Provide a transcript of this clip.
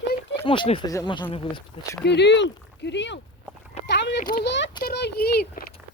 Може, не буде спитати, чого. Кирил, Кирил, там не було троїх.